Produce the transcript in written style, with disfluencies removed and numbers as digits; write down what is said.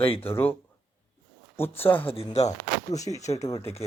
ರೈತರು ಉತ್ಸಾಹದಿಂದ ಕೃಷಿ ಚಟುವಟಿಕೆ.